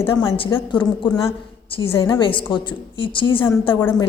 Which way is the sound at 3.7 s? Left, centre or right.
Centre.